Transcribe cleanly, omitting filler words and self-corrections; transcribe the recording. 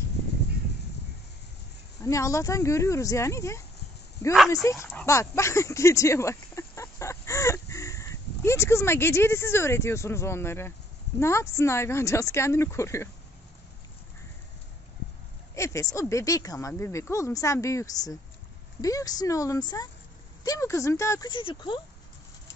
Hani Allah'tan görüyoruz yani de. Görmesek bak bak geceye bak. Hiç kızma, geceye de siz öğretiyorsunuz onları. Ne yapsın hayvancağız, kendini koruyor. Efes o bebek ama bebek oğlum, sen büyüksün. Büyüksün oğlum sen. Değil mi kızım, daha küçücük o.